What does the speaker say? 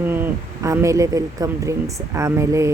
ಆಮೇಲೆ welcome drinks, ಆಮೇಲೆ.